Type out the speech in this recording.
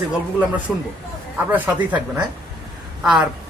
গল্পগুলো আমরা শুনবো, আপনারা সাথেই থাকবেন। হ্যাঁ, আর।